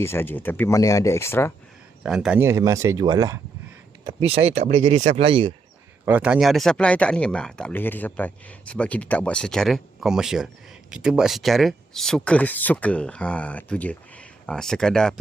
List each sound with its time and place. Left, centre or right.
0.0 s speech: centre
2.0 s speech: centre; by 5.5 s right
6.1 s speech: centre